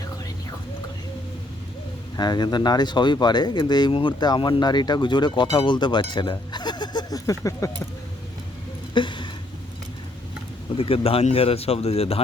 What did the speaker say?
হ্যাঁ, কিন্তু নারী সবই পারে, কিন্তু এই মুহূর্তে আমার নারীটা জোরে কথা বলতে পারছে না। ওদিকে ধান ঝাড়ার শব্দ, যে ধান।